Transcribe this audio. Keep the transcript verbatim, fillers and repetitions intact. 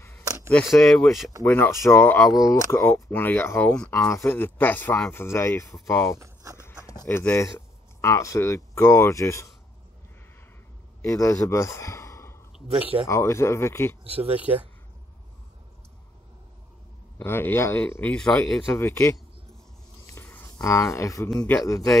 This here, which we're not sure, I will look it up when I get home. And I think the best find for the day for Paul is this absolutely gorgeous Elizabeth. Vicky. Oh, is it a Vicky? It's a Vicky. Uh, yeah, he's right, it's a Vicky. And if we can get the date.